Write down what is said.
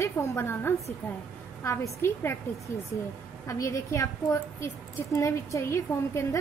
Foam बनाना सीखा है। आप इसकी प्रैक्टिस कीजिए। अब ये देखिए, आपको इस जितने भी चाहिए फोम के अंदर।